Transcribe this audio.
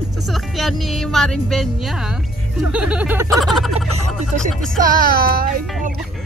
Sasakyan ni Maring Benya. Dito si Tisay.